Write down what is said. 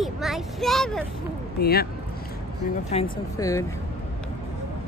My favorite food. Yep. I'm gonna go find some food.